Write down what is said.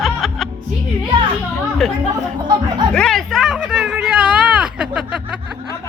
집이 왜 그래요? 왜 싸우고들 그려?